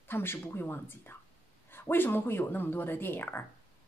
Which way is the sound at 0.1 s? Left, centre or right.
Left.